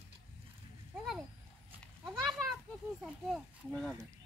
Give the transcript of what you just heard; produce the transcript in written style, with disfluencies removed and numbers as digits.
लगा दे, लगा दे आपके टी शर्ट। लगा दे।